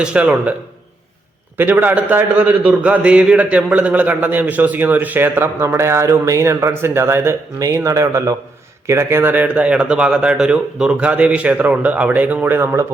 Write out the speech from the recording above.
പ്രതിഷ്ഠകളുണ്ട്. പിന്നെ ഇവിടെ അടുത്തായിട്ട് തന്നെ ഒരു ദുർഗാദേവിയുടെ ടെമ്പിൾ നിങ്ങൾ കണ്ടെന്ന് ഞാൻ വിശ്വസിക്കുന്ന ഒരു ക്ഷേത്രം. നമ്മുടെ ആ ഒരു മെയിൻ എൻട്രൻസിന്റെ, അതായത് മെയിൻ നടയുണ്ടല്ലോ, കിഴക്കേ നടയുടെ ഇടത് ഭാഗത്തായിട്ടൊരു ദുർഗാദേവി ക്ഷേത്രമുണ്ട്. അവിടേക്കും കൂടി നമ്മൾ